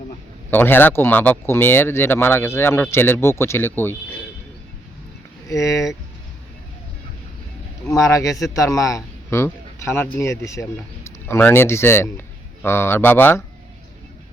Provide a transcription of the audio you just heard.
তখন হেরা কো, মা বাপ কো, মেয়ের যেটা মারা গেছে, আমরা ছেলের বউ কো, ছেলে কই? এ মারা গেছে তার মা। থানার নিয়ে দিছে আমরা। আপনারা নিয়ে দিছে? ও, আর বাবা?